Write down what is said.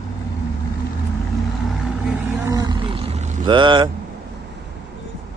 Да.